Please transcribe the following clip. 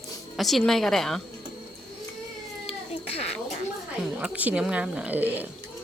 เอาชิ้นใหม่ก็ได้เอา มันขาดอ่ะ เอาชิ้นงามๆนะเออ